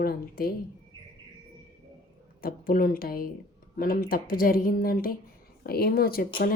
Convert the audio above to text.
కూడా అంతే, తప్పులు ఉంటాయి. మనం తప్పు జరిగిందంటే ఏమో చెప్పలేం.